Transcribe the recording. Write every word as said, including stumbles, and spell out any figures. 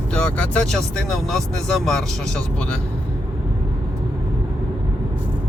Так, а ця частина у нас не замерша зараз буде.